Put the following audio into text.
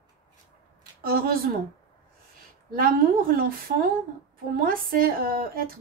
Heureusement. L'amour, l'enfant, pour moi, c'est être